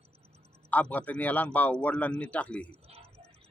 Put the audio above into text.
अपघाताने याला आणि वडिलांनी टाकली ही.